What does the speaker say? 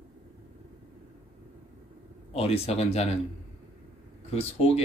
어리석은 자는 그 속에.